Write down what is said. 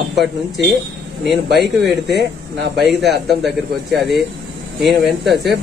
అప్పటి నుంచి నేను బైక్ పెడితే నా బైక్ అద్దం దగ్గరకు వచ్చి అది నేను ఎంతసేపు.